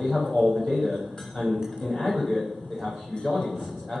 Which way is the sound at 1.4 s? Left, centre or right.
Centre.